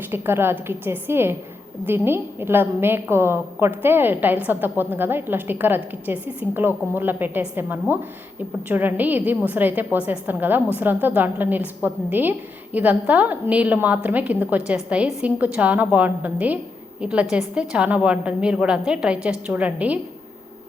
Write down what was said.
Sticker అతికిచ్చేసి దీన్ని ఇట్లా make కొడితే టైల్స్ అంతా పోతుంది కదా, ఇట్లా స్టిక్కర్ అతికిచ్చేసి సింక్లో ఒక మూల పెట్టేస్తే మనము ఇప్పుడు చూడండి ఇది ముసురు అయితే పోసేస్తాను కదా, ముసురంతా దాంట్లో నిలిచిపోతుంది. ఇదంతా నీళ్ళు మాత్రమే కిందకు వచ్చేస్తాయి. సింక్ చాలా బాగుంటుంది. ఇట్లా చేస్తే చాలా బాగుంటుంది. మీరు కూడా అంతే ట్రై చేసి చూడండి.